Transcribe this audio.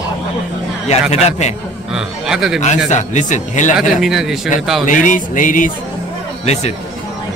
야, 대답해. うん、後でみんなで。 Answer. Listen. 後でみんなで一緒に歌おうね。 Ladies, ladies, listen.